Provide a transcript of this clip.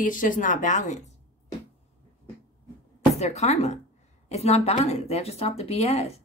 It's just not balanced. It's their karma. It's not balanced. They have to stop the BS.